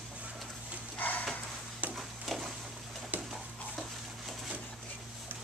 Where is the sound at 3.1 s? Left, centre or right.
Right.